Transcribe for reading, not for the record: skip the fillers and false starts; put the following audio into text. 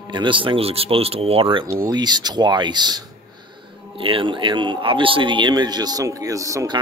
And this thing was exposed to water at least twice. And obviously the image is some kind.